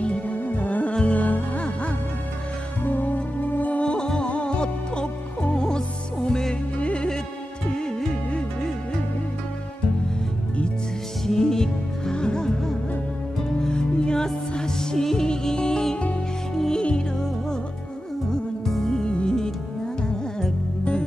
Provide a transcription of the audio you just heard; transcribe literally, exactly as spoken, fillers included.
が男染めていつしか優しい色になる。